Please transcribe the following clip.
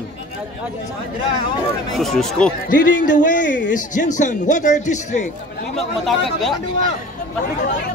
Sus, Diyos ko. Leading the way is Gensan Water District. Lima matagak ya.